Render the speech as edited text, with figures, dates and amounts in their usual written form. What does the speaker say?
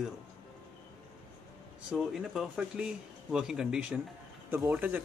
So in a perfectly working condition, the voltage